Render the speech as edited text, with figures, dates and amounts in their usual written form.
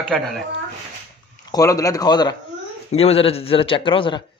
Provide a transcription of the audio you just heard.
क्या डाला है? खोलो अब्दुल्ला, दिखाओ ज़रा, ये मैं ज़रा ज़रा चेक कराओ ज़रा।